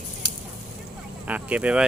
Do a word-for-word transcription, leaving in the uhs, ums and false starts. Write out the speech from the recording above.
อ่ะเก็บไปไว้.